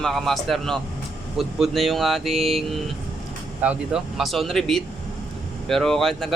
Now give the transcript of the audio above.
Mga kamaster, no. Pudpud na yung ating tawag dito, masonry bit. Pero kahit na